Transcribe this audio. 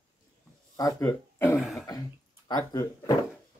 Qab kawg, qab kawg.